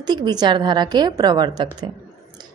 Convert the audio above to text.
विचारधारा के प्रवर्तक थे।